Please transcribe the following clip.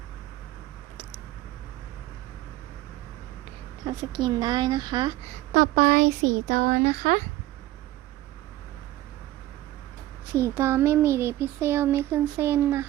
Touch screen ได้นะคะ ต่อไปสีจอนะคะ สีจอไม่มี red pixel ไม่ขึ้นเส้นนะ